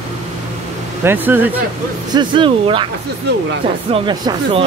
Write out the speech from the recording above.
来47，445啦， 445啦，吓死我们，吓死我！